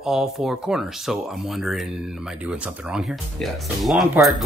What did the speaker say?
All four corners. So I'm wondering, am I doing something wrong here? Yeah, so the long part